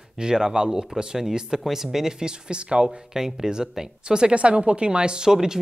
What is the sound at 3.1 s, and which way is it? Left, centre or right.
Speech, centre.